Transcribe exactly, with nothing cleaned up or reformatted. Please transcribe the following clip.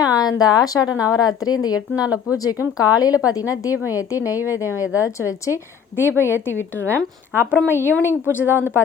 இந்த ஆஷாட நவராத்திரி இந்த எட்டு நாள் பூஜைக்கும் காலையில் பார்த்தீங்கன்னா தீபம் ஏற்றி நெய்வேத்தியம் ஏதாச்சும் வச்சு தீபம் ஏற்றி விட்டுருவேன். அப்புறமா ஈவினிங் பூஜை தான் வந்து.